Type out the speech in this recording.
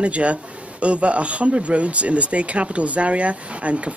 Manager over 100 roads in the state capital Zaria and.